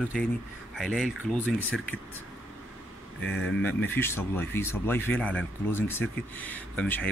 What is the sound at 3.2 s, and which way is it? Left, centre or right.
Speech, left.